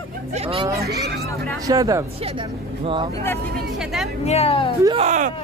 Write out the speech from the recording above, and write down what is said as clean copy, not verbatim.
7. 7. No. Ty też 9-7? Nie. Ja!